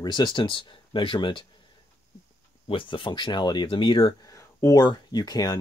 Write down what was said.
Resistance measurement with the functionality of the meter, or you can